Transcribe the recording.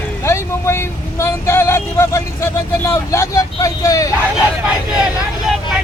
नवी मुंबई विमानतळाला दिबा पाटील साहेबांचं नाव लागलंच पाहिजे.